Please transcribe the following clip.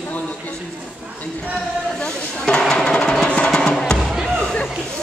All locations. Thank you.